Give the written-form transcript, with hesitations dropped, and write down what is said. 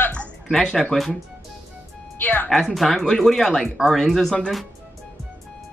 Can I ask you that question? Yeah. Ask some time. What are y'all, like, RNs or something?